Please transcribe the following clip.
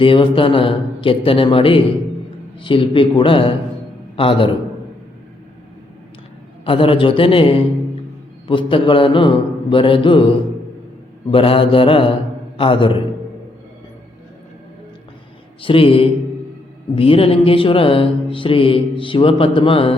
ದೇವಸ್ಥಾನ ಕೆತ್ತನೆ ಮಾಡಿ ಶಿಲ್ಪಿ ಕೂಡ ಆದರು. ಅದರ ಜೊತೆಯೇ ಪುಸ್ತಕಗಳನ್ನು ಬರೆದು ಬರಹಗಾರ ಆದರು. ಶ್ರೀ ಬೀರಲಿಂಗೇಶ್ವರ, ಶ್ರೀ ಶಿವಪದ್ಮ.